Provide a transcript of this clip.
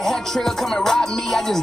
Hair trigger come and rob me. I just.